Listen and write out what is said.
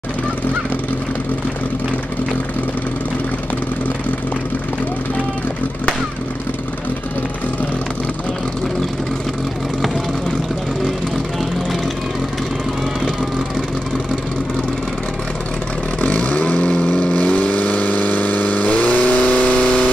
(no speech)